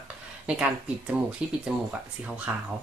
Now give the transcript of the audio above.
ในการปิดจมูกที่ปิดจมูกอะสีขาวๆ